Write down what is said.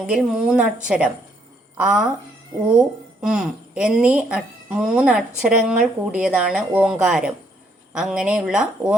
മൂന്നക്ഷരം ആ, ഉ, ഉം എന്നീ മൂന്നക്ഷരങ്ങൾ കൂടിയതാണ് ഓങ്കാരം. അങ്ങനെയുള്ള.